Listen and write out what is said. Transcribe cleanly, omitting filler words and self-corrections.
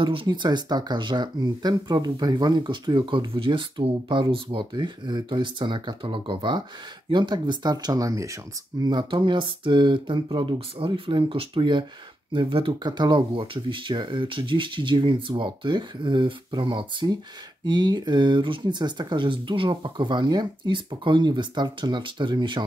Różnica jest taka, że ten produkt w Avonie kosztuje około 20 paru złotych, to jest cena katalogowa i on tak wystarcza na miesiąc. Natomiast ten produkt z Oriflame kosztuje według katalogu oczywiście 39 zł w promocji i różnica jest taka, że jest duże opakowanie i spokojnie wystarczy na 4 miesiące.